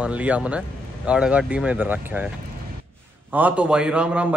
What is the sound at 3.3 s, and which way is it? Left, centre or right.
Speech, centre.